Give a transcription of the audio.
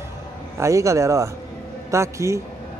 Aí, galera, ó, tá aqui.